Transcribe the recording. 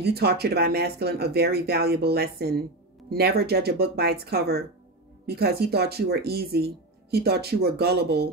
You taught your divine masculine a very valuable lesson. Never judge a book by its cover, because he thought you were easy. He thought you were gullible.